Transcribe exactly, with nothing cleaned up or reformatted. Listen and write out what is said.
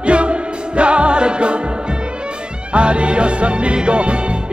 You gotta go. Adios, amigo.